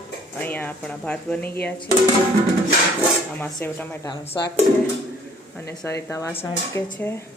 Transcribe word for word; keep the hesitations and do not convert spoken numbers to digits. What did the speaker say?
અહીંયા આપણા ભાત બની ગયા છે. આમાં સેવ ટમેટાનું શાક છે અને સરિતા વાસણ ઉટકે છે.